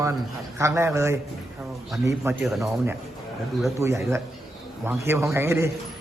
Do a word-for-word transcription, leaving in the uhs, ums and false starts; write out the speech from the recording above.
ครั้งแรกเลย ครับผม วันนี้มาเจอกับน้องเนี่ย แล้วดูแล้วตัวใหญ่ด้วย วางเกมวางแผนให้ดี